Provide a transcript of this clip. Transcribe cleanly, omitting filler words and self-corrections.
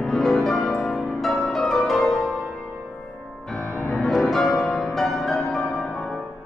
(no speech)